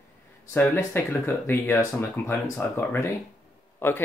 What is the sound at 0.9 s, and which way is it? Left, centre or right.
Speech, left.